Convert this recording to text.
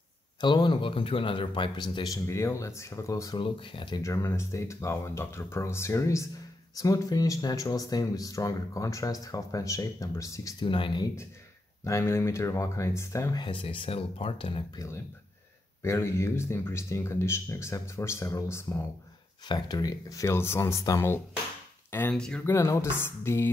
Hello and welcome to another pipe presentation video. Let's have a closer look at a German estate Vauen Dr. Pearl series. Smooth finish, natural stain with stronger contrast, half pan shape, number 6298. 9mm vulcanite stem, has a saddle part and a P-lip. Barely used, in pristine condition except for several small factory fills on stummel. And you're gonna notice the